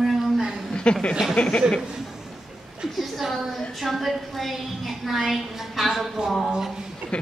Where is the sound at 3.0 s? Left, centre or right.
Centre.